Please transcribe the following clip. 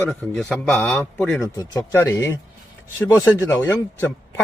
이거는 금계산방 뿌리는 두 쪽짜리 15cm 나오고 0.8.